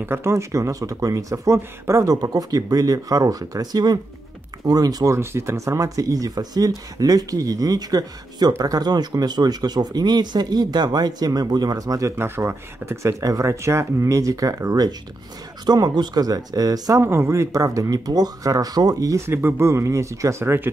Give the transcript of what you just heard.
Картоночки у нас вот такой микрофон. Правда, упаковки были хорошие, красивые. Уровень сложности трансформации easy, facile, легкий, единичка. Все, про картоночку у меня столечко слов имеется. И давайте мы будем рассматривать нашего, так сказать, врача-медика Рэтчета. Что могу сказать? Сам он выглядит, правда, неплохо, хорошо. И если бы был у меня сейчас Ratchet